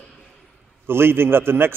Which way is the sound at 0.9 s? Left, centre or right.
Right.